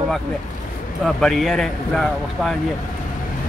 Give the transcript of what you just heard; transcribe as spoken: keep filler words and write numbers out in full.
Ovakve barijere za otklanjanje.